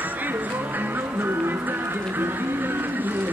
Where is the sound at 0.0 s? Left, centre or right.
Right.